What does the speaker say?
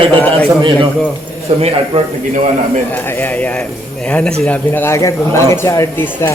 Dadaan sa may, ano, Vlog ko. sa may artwork na ginawa namin. Ay. Ayan na, sinabi na kagad kung bakit siya artista.